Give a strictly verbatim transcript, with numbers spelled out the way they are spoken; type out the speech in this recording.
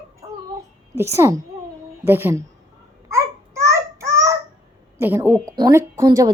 দেখছেন? দেখেন দেখেন, ও অনেকক্ষণ যাবত।